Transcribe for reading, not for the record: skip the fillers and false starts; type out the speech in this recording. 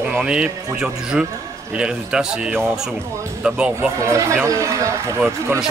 On en est, produire du jeu, et les résultats c'est en second. D'abord voir comment on joue bien pour que quand le